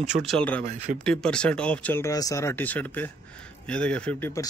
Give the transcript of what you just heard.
छूट चल रहा है भाई, 50% ऑफ चल रहा है सारा टी शर्ट पे। ये देखिए 50%।